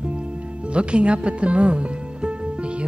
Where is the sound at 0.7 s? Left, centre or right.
Right.